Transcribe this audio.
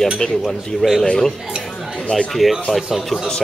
Middle one, Derail Ale, an IPA at 5.2%.